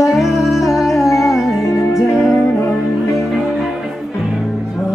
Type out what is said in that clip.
Shining down on me.